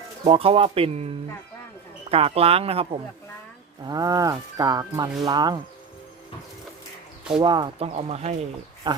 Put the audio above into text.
บอกเขาว่าเป็น กากล่างค่ะ กากล้างนะครับผม เปลือกล้าง กากมันล้าง เพราะว่าต้องเอามาให้